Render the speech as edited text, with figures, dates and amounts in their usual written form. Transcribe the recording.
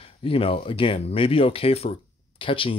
You know, again, maybe okay for catching